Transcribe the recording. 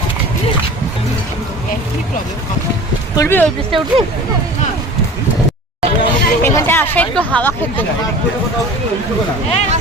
উঠবি ওই ব্রিজটা উঠবি? এখানটা আসে একটু হাওয়া খেতে।